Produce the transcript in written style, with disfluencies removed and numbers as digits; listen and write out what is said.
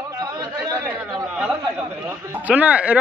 सुन।